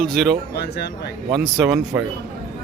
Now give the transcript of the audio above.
0 175. 175.